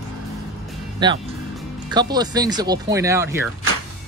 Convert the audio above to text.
Now, a couple of things that we'll point out here.